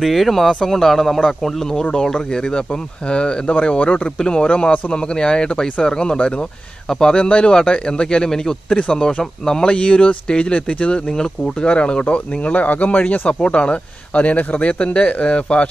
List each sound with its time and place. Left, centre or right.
0.0 s a man's voice: centre; by 13.3 s left
13.3 s speech: left